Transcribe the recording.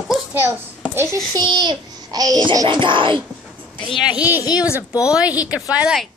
Who's Tails? Is she? He's a bad guy. Yeah, he was a boy. He could fly like.